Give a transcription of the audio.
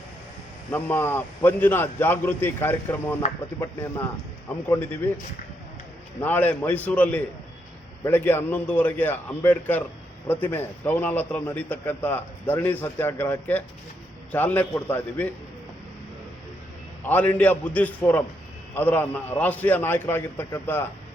ನಮ್ಮ ಪಂಜಿನ ಜಾಗೃತಿ ಕಾರ್ಯಕ್ರಮವನ್ನು, ಪ್ರತಿಭಟನೆಯನ್ನು ಹಮ್ಮಿಕೊಂಡಿದ್ದೀವಿ. ನಾಳೆ ಮೈಸೂರಲ್ಲಿ ಬೆಳಗ್ಗೆ 11:30ಗೆ ಅಂಬೇಡ್ಕರ್ ಪ್ರತಿಮೆ ಟೌನ್ ಹಾಲ್ ಹತ್ರ ನಡೀತಕ್ಕಂಥ ಧರಣಿ ಸತ್ಯಾಗ್ರಹಕ್ಕೆ ಚಾಲನೆ ಕೊಡ್ತಾ ಇದ್ದೀವಿ. All India Buddhist forum ಅದರ ರಾಷ್ಟ್ರೀಯ ನಾಯಕರಾಗಿರ್ತಕ್ಕಂಥ.